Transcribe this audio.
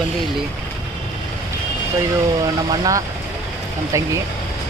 ಬಂದು ಇಲ್ಲಿ. ಸೊ ಇದು ನಮ್ಮ ಅಣ್ಣ, ನಮ್ಮ ತಂಗಿ.